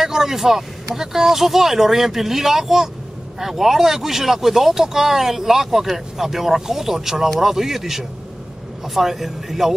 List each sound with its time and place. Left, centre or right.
0.0 s speech: centre